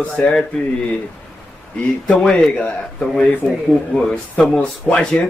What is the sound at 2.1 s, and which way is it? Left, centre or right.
Speech, centre.